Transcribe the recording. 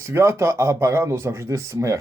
Свята, а барану завжди смерть.